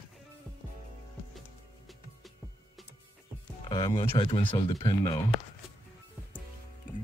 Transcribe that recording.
I'm gonna try to install the pen now.